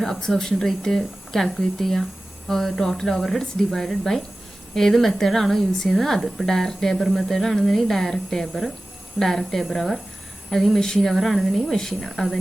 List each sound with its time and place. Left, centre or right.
0.0 s a woman's voice: centre